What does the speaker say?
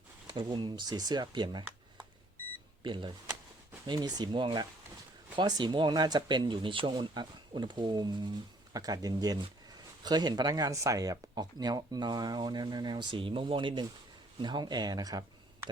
อุณหภูมิสีเสื้อเปลี่ยนไหม เปลี่ยนเลย ไม่มีสีม่วงละ เพราะสีม่วงน่าจะเป็นอยู่ในช่วงอุณหภูมิอากาศเย็นๆ เคยเห็นพนักงานใส่แบบออกแนวสีม่วงๆนิดนึงในห้องแอร์นะครับ